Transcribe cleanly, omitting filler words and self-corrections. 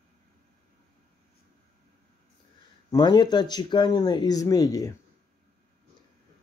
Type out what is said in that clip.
Монета отчеканена из меди.